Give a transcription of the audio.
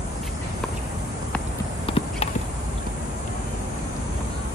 (no speech)